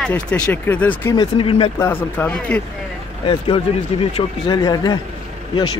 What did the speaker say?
Teşekkür ederiz. Kıymetini bilmek lazım tabii ki. Evet, gördüğünüz gibi çok güzel yerde yaşıyor.